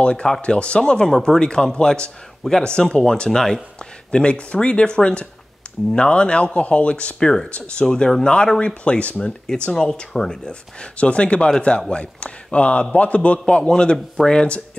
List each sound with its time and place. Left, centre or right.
0.0 s speech: left
9.7 s speech: centre